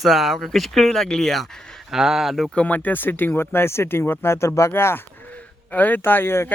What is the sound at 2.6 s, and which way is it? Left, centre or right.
Speech, left.